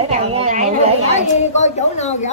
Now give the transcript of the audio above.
Coi chỗ nào.